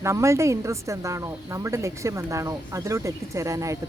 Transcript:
നമ്മളുടെ ഇൻട്രസ്റ്റ് എന്താണോ, നമ്മുടെ ലക്ഷ്യം എന്താണോ അതിലോട്ട് എത്തിച്ചേരാനായിട്ട്.